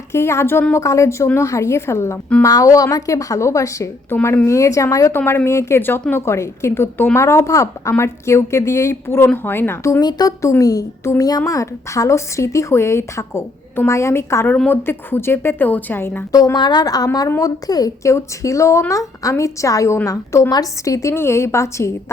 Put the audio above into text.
তাকেই আজন্মকালের জন্য হারিয়ে ফেললাম। মাও আমাকে ভালোবাসে, তোমার মেয়ে জামাইও তোমার মেয়েকে যত্ন করে, কিন্তু তোমার অভাব আমার কেউকে দিয়েই পূরণ হয় না। তুমি তো তুমি, তুমি আমার ভালো স্মৃতি হয়েই থাকো। তোমায় আমি কারোর মধ্যে খুঁজে পেতেও চাই না। তোমার আর আমার মধ্যে কেউ ছিলও না, আমি চাইও না। তোমার স্মৃতি নিয়েই বাঁচি।